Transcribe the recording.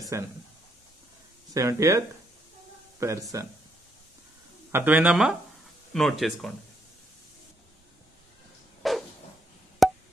70th person. అర్థమైందమ్మా? Note చేసుకోండి.